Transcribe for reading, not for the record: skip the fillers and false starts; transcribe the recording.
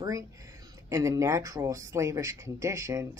And the natural slavish condition.